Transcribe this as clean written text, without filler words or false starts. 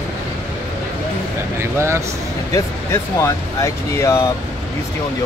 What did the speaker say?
That many left. And this one I actually used it on the